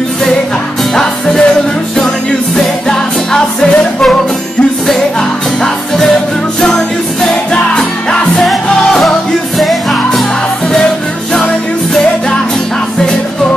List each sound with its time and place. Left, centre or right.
0.9 s music: centre
2.5 s music: centre
7.5 s music: left
8.5 s music: centre